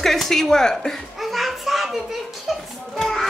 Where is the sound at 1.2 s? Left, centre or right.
Centre.